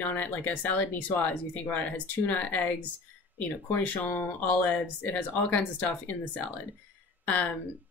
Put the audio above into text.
On it, like a salad niçoise, you think about it, it has tuna, eggs, cornichon, olives. It has all kinds of stuff in the salad.